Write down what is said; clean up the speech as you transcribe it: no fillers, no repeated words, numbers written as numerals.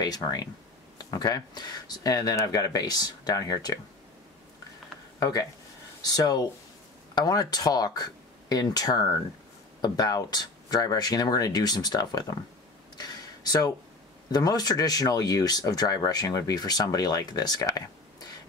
Space Marine. Okay? And then I've got a base down here too. Okay, so I want to talk in turn about dry brushing, and then we're going to do some stuff with them. So the most traditional use of dry brushing would be for somebody like this guy.